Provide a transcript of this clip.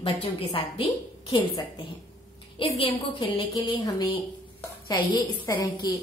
बच्चों के साथ भी खेल सकते हैं। इस गेम को खेलने के लिए हमें चाहिए इस तरह के।